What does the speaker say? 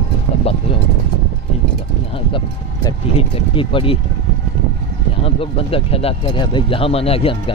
सब बकरों को। यहाँ सब टट्टी ही टट्टी पड़ी। यहाँ लोग बंदर खेलाते रहे भाई, जहाँ मना किया।